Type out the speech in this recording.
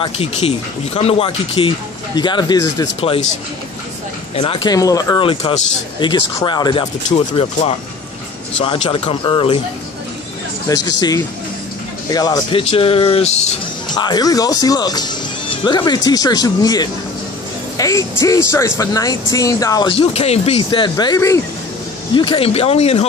Waikiki. When you come to Waikiki, you got to visit this place. And I came a little early because it gets crowded after 2 or 3 o'clock. So I try to come early. As you can see, they got a lot of pictures. Ah, here we go. See, look. Look how many t-shirts you can get. 8 t-shirts for $19. You can't beat that, baby. You can't be only in